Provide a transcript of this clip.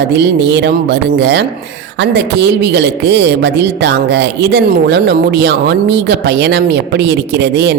பதில் நேரம் வருங்க. அந்த கேள்விகளுக்கு பதில் தாங்க. இதன் மூலம் நம்முடைய ஆன்மீக பயணம் எப்படி இருக்கிறது.